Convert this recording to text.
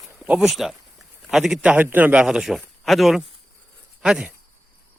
Babuşlar. Hadi git de haydutla bir arkadaş ol. Hadi oğlum. Hadi.